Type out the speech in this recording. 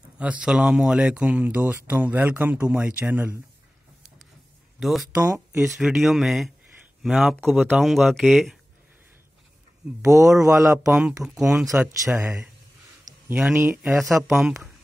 अस्सलामुअलैकुम दोस्तों, welcome to my channel. दोस्तों, इस वीडियो में मैं आपको बताऊंगा कि बोर वाला पंप कौन सा अच्छा है, यानी ऐसा पंप।